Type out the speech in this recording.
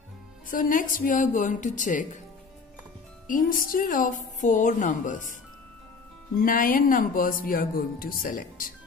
So next we are going to check, instead of 4 numbers, 9 numbers we are going to select.